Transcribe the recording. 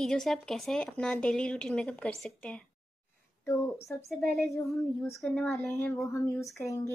चीज़ों से आप कैसे अपना daily routine makeup कर सकते हैं। तो सबसे पहले जो हम यूज़ करने वाले हैं वो हम यूज़ करेंगे।